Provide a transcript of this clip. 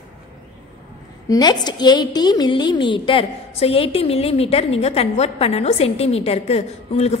Next 80 millimetre. So 80 millimetre நீங்கள் convert பண்ணணும் சென்டிமீட்டருக்கு. உங்களுக்கு.